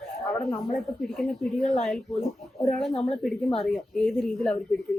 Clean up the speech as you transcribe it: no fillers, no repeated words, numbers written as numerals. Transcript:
അവിടെ നമ്മളിപ്പോൾ പിടിക്കുന്ന പിടികളിലായാൽ പോലും ഒരാളെ നമ്മളെ പിടിക്കുമ്പോൾ അറിയാം ഏത് രീതിയിൽ അവർ പിടിക്കുന്നത്.